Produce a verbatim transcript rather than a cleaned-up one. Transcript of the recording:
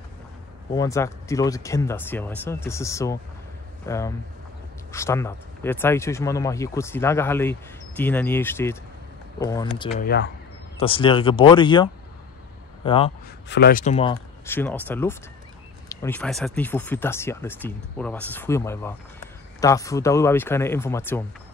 Wo man sagt, die Leute kennen das hier, weißt du? Das ist so ähm, Standard. Jetzt zeige ich euch mal nochmal hier kurz die Lagerhalle, die in der Nähe steht. Und äh, ja, das leere Gebäude hier. Ja, vielleicht nochmal schön aus der Luft. Und ich weiß halt nicht, wofür das hier alles dient oder was es früher mal war. Dafür, darüber habe ich keine Informationen.